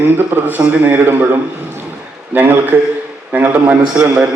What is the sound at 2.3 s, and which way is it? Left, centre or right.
A man's voice, right.